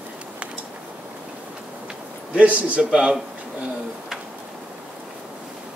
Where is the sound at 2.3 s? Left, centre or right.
Right.